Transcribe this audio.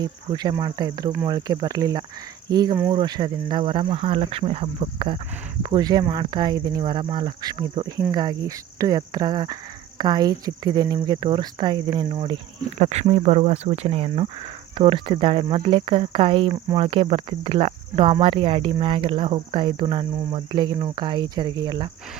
ಪೂಜೆ ಮಾಡ್ತಾಯಿದ್ರು, ಮೊಳಕೆ ಬರಲಿಲ್ಲ. ಈಗ 3 ವರ್ಷದಿಂದ ವರಮಹಾಲಕ್ಷ್ಮಿ ಹಬ್ಬಕ್ಕೆ ಪೂಜೆ ಮಾಡ್ತಾಯಿದ್ದೀನಿ ವರಮಹಾಲಕ್ಷ್ಮಿದು. ಹೀಗಾಗಿ ಇಷ್ಟು ಎತ್ತರ ಕಾಯಿ ಚಿಗ್ತಿದೆ, ನಿಮಗೆ ತೋರಿಸ್ತಾ ಇದ್ದೀನಿ ನೋಡಿ. ಲಕ್ಷ್ಮಿ ಬರುವ ಸೂಚನೆಯನ್ನು ತೋರಿಸ್ತಿದ್ದಾಳೆ. ಮೊದಲೇ ಕಾಯಿ ಮೊಳಕೆ ಬರ್ತಿದ್ದಿಲ್ಲ, ಡಾಮರಿ ಆಡಿ ಮ್ಯಾಗೆಲ್ಲ ಹೋಗ್ತಾಯಿದ್ದು ನಾನು ಮೊದಲಿಗಿನ ಕಾಯಿ ಚರಿಗೆ ಎಲ್ಲ.